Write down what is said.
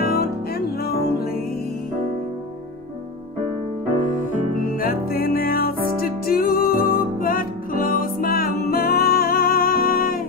And lonely. Nothing else to do but close my mind.